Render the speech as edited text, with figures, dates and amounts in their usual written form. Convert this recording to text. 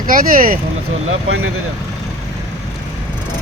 काय ते? सोडला सोडला पाणी नाही त्याच्यात.